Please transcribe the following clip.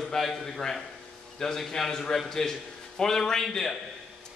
Back to the ground. Doesn't count as a repetition. For the ring dip.